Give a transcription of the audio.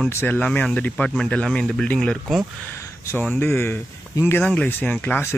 எல்லாமே அந்த டிபார்ட்மெண்ட் எல்லாமே இந்த பில்டிங்கில் இருக்கும். ஸோ வந்து இங்கே தான் கிளைஸ் என் கிளாஸ்.